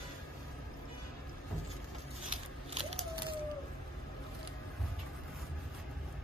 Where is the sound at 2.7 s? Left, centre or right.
Centre.